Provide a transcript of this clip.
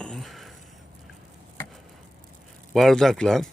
Bardakla.